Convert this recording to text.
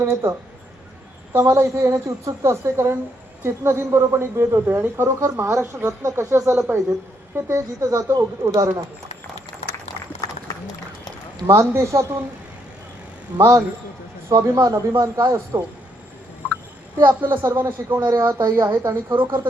येतं तर मला इथे येण्याची उत्सुकता असते, कारण चेतनाजींबरोबर पण एक भेट होते आणि खरोखर महाराष्ट्र रत्न कसे असायला पाहिजेत हे ते जिथं जातं उदाहरण आहे. माणदेशातून मान, स्वाभिमान, अभिमान काय असतो ते आपल्याला सर्वांना शिकवणारे ह्या ताई आहेत आणि खरोखर.